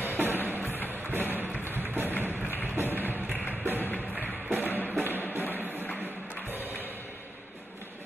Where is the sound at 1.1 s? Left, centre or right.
Right.